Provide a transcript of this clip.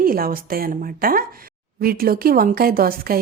ఇలా వస్తాయి అన్నమాట. వీటిలోకి వంకాయ, దోసకాయ.